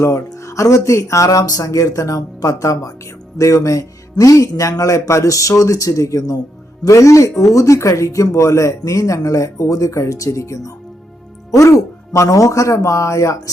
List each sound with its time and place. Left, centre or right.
0.3 s speech: left